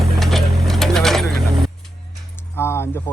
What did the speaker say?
ഇല്ല, ആ എന്റെ.